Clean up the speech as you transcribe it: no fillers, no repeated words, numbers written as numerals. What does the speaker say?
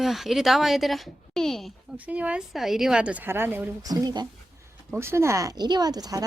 이리 나와 얘들아. 복순이 왔어. 이리 와도 잘하네 우리 복순이가. 복순아 이리 와도 잘하네.